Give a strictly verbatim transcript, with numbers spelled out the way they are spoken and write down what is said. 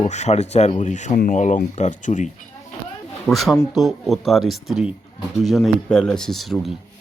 ও সাড়ে চার ভরি স্বর্ণ অলংকার চুরি। প্রশান্ত ও তার স্ত্রী দুজনেই প্যারালাইসিস রোগী।